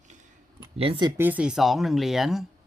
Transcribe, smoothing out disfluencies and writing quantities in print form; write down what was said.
เหรียญ10ปี42 1เหรียญ